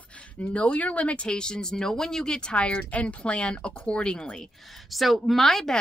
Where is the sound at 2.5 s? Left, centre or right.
Left.